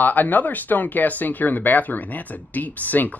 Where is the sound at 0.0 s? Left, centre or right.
Left.